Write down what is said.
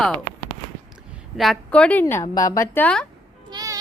রাগ করে না বাবাটা।